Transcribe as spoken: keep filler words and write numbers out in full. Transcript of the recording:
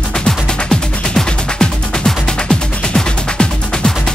(no speech)